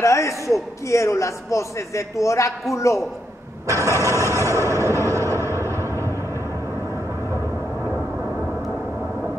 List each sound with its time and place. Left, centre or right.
0.0 s a man's voice: left
3.6 s engine starting: right
3.9 s a man's voice: left
4.2 s a sound: right